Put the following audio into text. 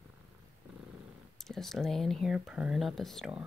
Just laying here purring up a storm.